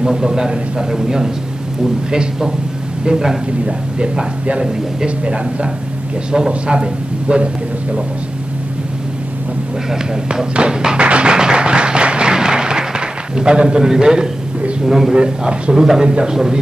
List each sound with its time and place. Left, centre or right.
0.0 s a man's voice: centre
3.6 s speech: right
10.2 s speech: right
11.0 s music: right
11.3 s applause: right
13.4 s a man's voice: right
15.1 s speech: right